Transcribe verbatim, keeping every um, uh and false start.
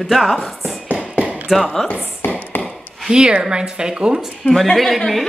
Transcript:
Bedacht dat hier mijn tv komt, maar dat wil ik niet.